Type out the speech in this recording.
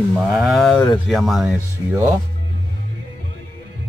Madre, si amaneció.